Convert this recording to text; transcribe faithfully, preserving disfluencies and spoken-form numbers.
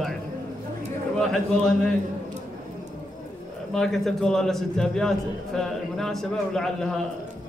الواحد والله انه ما كتبت والله الا ست أبيات فالمناسبه ولعلها.